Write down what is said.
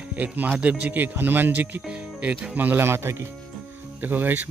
एक महादेव जी की, एक हनुमान जी की, एक मंगला माता की। देखो गाइस।